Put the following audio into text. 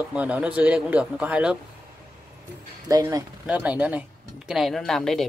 Mà nó lớp dưới đây cũng được, nó có hai lớp. Đây này, lớp này nữa này. Cái này nó nằm đây để.